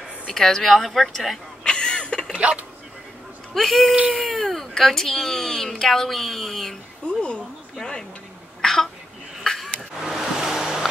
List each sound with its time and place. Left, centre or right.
0.3 s speech: centre
1.6 s a sound: left
2.3 s speech: right
3.5 s speech: centre
7.1 s speech: left
8.5 s throat clearing: centre
9.5 s a sound: left
9.9 s a sound: centre
10.4 s vehicle: centre